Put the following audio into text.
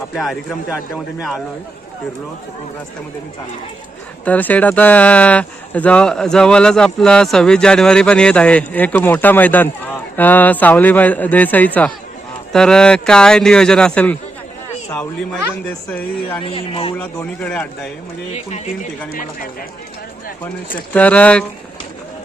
आपल्या हरिक्रमच्या अड्ड्यामध्ये मी आलोय, फिरलो, चुकून रस्त्यामध्ये मी चाललो. तर शेठ, आता जवळच आपला 26 जानेवारी पण येत आहे, एक मोठा मैदान सावली देसाईचा, तर काय नियोजन असेल? सावली मैदान देसाई आणि महूला दोन्हीकडे अड्डा आहे, म्हणजे एकूण तीन ठिकाणी मला कळलं, पण शक्यतो तर.